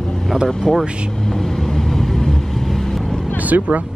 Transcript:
Another Porsche. Supra.